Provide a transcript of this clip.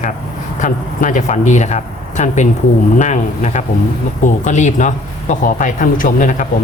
ครับท่านน่าจะฝันดีแหละครับ ท่านเป็นภูมินั่งนะครับผมปู่ก็รีบเนาะก็ขออภัยท่านผู้ชมด้วยนะครับผม